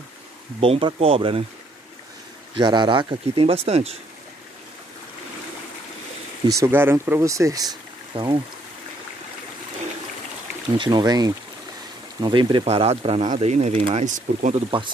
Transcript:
Bom pra cobra, né? Jararaca aqui tem bastante. Isso eu garanto pra vocês. Então, a gente não vem preparado pra nada aí, né? Vem mais por conta do